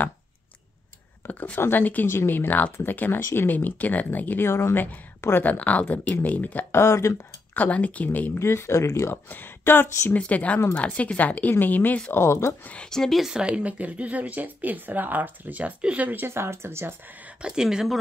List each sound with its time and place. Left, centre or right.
1.2 s a woman's voice: left
4.5 s a woman's voice: left
6.7 s speech: left
7.5 s a woman's voice: left
8.4 s speech: left
9.1 s a woman's voice: left
10.2 s a woman's voice: centre
12.1 s speech: left
12.6 s speech: centre
13.2 s speech: centre
16.3 s speech: right
17.4 s speech: centre